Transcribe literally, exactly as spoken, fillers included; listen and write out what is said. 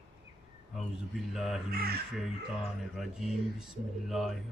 Auzubillahi minash shaitanir rajeem. Bismillahir.